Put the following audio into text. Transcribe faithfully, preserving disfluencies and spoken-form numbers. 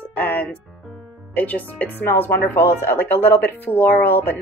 and it just, it smells wonderful. It's like a little bit floral, but